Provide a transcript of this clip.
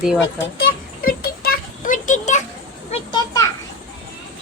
देवाचा.